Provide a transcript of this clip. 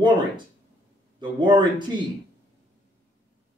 Warrant, the warranty.